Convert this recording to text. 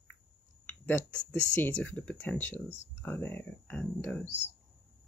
That the seeds of the potentials are there, and those.